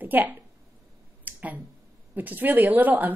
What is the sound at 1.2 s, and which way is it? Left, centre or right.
Finger snapping, right.